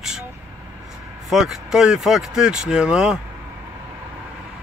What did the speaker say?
To i faktycznie, no.